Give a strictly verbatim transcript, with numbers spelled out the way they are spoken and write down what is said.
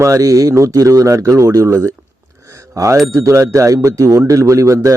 மாறி நூற்றி இருபது நாட்கள் ஓடியுள்ளது. ஆயிரத்தி தொள்ளாயிரத்தி ஐம்பத்தி ஒன்றில் வெளிவந்த.